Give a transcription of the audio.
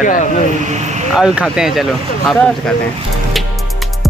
अब खाते हैं, चलो आपको दिखाते हैं।